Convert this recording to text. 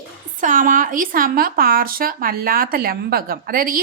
ഈ സമപാർശ്വമല്ലാത്ത ലംബകം, അതായത് ഈ